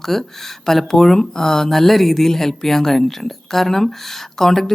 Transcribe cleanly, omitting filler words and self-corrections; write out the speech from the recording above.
പലപ്പോഴും നല്ല രീതിയിൽ ഹെൽപ്പ് ചെയ്യാൻ കഴിഞ്ഞിട്ടുണ്ട്. കാരണം കോണ്ടാക്ട്.